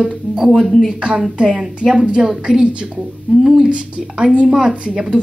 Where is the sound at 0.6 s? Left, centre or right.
Centre.